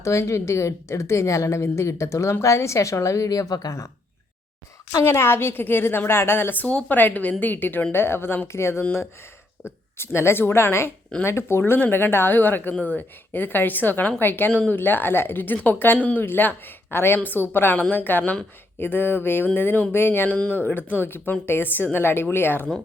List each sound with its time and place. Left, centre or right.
0.0 s a woman's voice: left
5.0 s a woman's voice: left